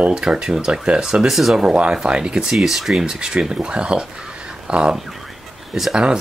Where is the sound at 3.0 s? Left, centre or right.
Centre.